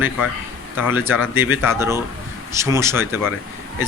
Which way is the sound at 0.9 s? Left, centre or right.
Centre.